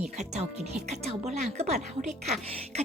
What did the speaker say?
เขาเจ้ากินเห็ดเขาเจ้าบ่ล้างคือบ้านเฮาเด้ค่ะ เขา